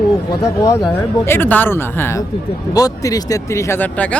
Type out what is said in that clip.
কথা কোয়া যায়। একটু ধারণা, হ্যাঁ, 32-33 হাজার টাকা।